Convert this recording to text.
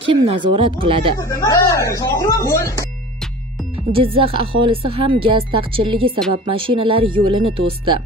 Kim nazorat qiladi? Jizzax aholisi ham gaz taqchilligi sabab mashinalar yo'lini to'sdi.